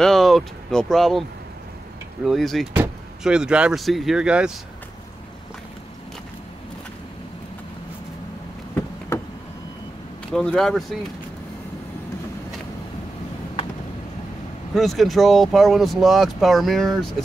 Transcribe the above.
Out, no problem. Real easy. Show you the driver's seat here, guys. So in the driver's seat, cruise control, power windows and locks, power mirrors. It's